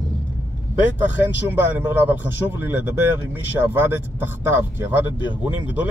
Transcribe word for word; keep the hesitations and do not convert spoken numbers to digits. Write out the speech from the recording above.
בטח אין שום בעיה. אני אומר לה, אבל חשוב לי לדבר עם מי שעבדת תחתיו, כי עבדת בארגונים גדולים.